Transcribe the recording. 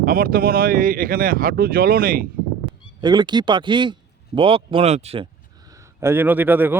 আমার তো মনে হয় এখানে হাঁটু জলও নেই। এগুলো কি পাখি? বক মনে হচ্ছে। এই যে নদীটা দেখুন।